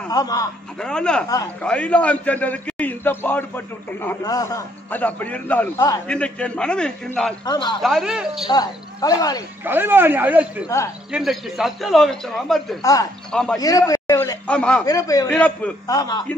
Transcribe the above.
ஆமா. அதனால கைலாயம் சென்றதுக்கு இந்த பாடுபட்டு விட்டோம். அது அப்படி இருந்தாலும் இன்றைக்கு என் மனைவி இருக்கின்றாள். யாரு? கலைவாணி. கலைவாணி அழைத்து இன்றைக்கு சத்தியலோகத்தில் அமர்ந்து ஆமா ஆமா பிறப்பு. ஆமா.